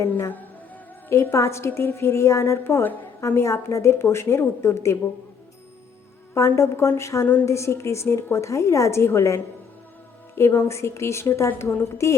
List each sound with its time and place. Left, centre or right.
1.1 s a woman's voice: left
6.3 s a woman's voice: left